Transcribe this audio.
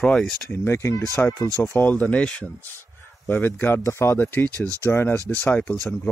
Christ in making disciples of all the nations, wherewith God the Father teaches, join as disciples and grow.